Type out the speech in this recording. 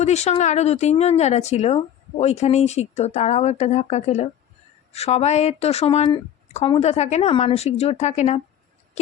বৌদির সঙ্গে আরও দু তিনজন যারা ছিল ওইখানেই শিখতো, তারাও একটা ধাক্কা খেলো। সবাইয়ের তো সমান ক্ষমতা থাকে না, মানসিক জোর থাকে না।